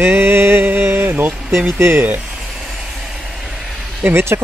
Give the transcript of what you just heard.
乗ってみて。めっちゃか